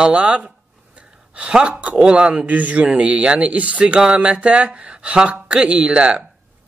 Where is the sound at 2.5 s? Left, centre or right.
Right.